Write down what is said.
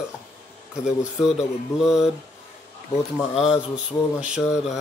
Because it was filled up with blood. Both of my eyes were swollen shut. I